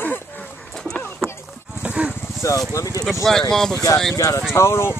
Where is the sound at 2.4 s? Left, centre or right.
Left.